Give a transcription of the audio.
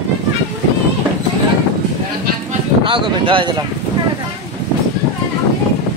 Tahu ke benda itu lah.